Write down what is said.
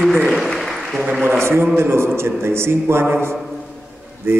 De conmemoración de los 85 años de